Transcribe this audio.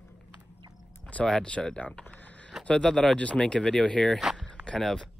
So I had to shut it down. So I thought that I'd just make a video here, kind of.